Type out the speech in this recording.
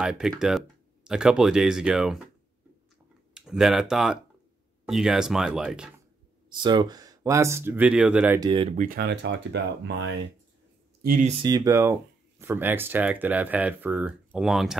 I picked up a couple of days ago that I thought you guys might like. So last video that I did, we kind of talked about my EDC belt from Extac that I've had for a long time.